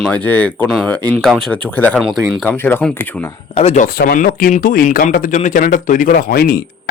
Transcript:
নয় যে কোনো ইনকাম, সেটা চোখে দেখার মতো ইনকাম সেরকম কিছু না, আরে যৎসামান্য। কিন্তু ইনকামটার জন্য চ্যানেলটা তৈরি করা হয়নি।